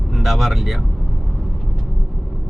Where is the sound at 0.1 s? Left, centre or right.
Centre.